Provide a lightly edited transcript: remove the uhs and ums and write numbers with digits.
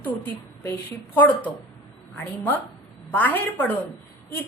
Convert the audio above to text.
ती पेशी फोडतो आणि मग बाहेर पडून.